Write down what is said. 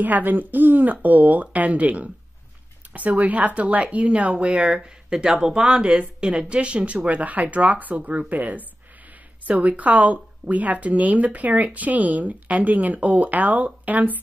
Have an enol ending. So we have to let you know where the double bond is in addition to where the hydroxyl group is. So we have to name the parent chain ending in OL and